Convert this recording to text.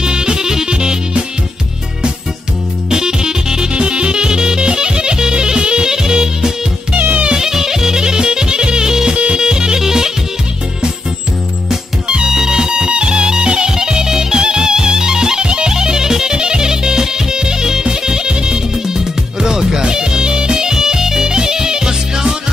Roka.